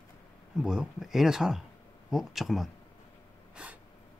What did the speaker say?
뭐요? A는 4. 어? 잠깐만.